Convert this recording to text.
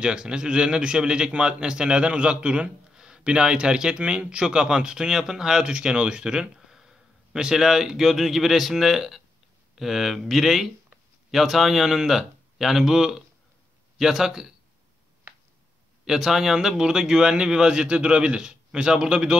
Yapacaksınız. Üzerine düşebilecek nesnelerden uzak durun. Binayı terk etmeyin. Çök kapan tutun yapın. Hayat üçgeni oluşturun. Mesela gördüğünüz gibi resimde birey yatağın yanında. Yani bu yatağın yanında burada güvenli bir vaziyette durabilir. Mesela burada bir